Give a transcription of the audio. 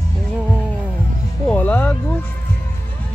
Oh. Oh, lagu.